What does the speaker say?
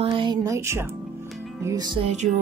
Nature. You said you're